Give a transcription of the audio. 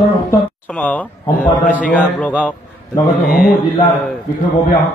समाव हरिसिंगा ब्लकआव।